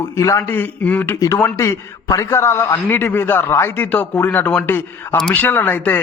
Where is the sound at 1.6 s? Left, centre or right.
Left.